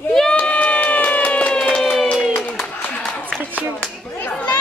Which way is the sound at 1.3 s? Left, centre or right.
Left.